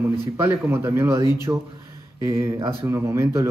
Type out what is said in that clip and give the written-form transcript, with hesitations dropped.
Municipales, como también lo ha dicho hace unos momentos.